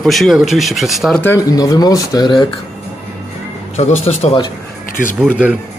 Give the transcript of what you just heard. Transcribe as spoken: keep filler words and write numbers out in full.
Posiłek oczywiście przed startem i nowy monsterek. Trzeba go stestować. Jaki tu jest burdel.